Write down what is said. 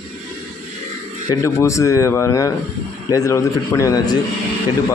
Head புதுசு பாருங்கள், லேத்தில் வந்து ஃபிட் பண்ணி வந்தாச்சு. ஹெட்டு.